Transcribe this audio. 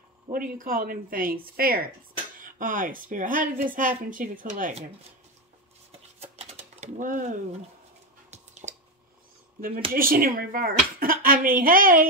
What do you call them things? Ferrets. All right, Spirit. How did this happen to the collective? Whoa. The Magician in reverse. I mean, hey.